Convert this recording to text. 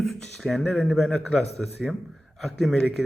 Suç işleyenler hani ben akıl hastasıyım, akli meleke.